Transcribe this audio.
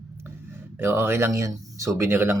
Pero okay lang yan. Souvenir lang.